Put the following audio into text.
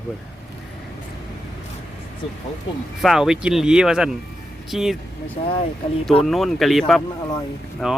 สุดของกลุ่ม ฝ้าวไปกินหลีว่าสั่นขี้ ไม่ใช่กะหรี่ ตัวโน้นกะหรี่ปั๊บ อีสานมันอร่อย อ๋อ